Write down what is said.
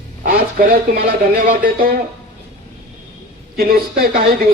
आज खरंच तुम्हाला धन्यवाद देतो की नुसते काही दिवस.